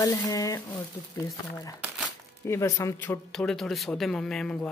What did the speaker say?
फल हैं और टूथपेस्ट वगैरह। ये बस हम थोड़े थोड़े सौदे मैं मंगवा।